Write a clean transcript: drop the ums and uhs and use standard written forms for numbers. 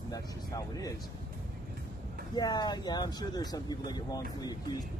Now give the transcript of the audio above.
And that's just how it is. Yeah, I'm sure there's some people that get wrongfully accused, but